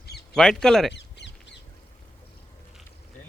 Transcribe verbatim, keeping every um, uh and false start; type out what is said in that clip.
White కలరే.